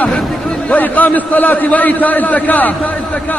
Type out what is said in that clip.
وإقام الصلاة وإيتاء الزكاة.